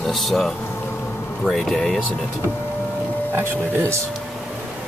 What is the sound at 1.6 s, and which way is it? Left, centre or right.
Speech, centre.